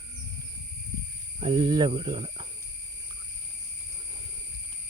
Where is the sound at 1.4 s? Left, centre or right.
Right.